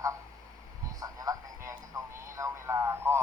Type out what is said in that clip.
ครับ มีสัญลักษณ์แดงๆที่ตรงนี้แล้วเวลาก็